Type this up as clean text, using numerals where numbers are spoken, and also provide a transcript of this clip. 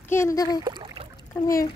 Kill, dire. Come here.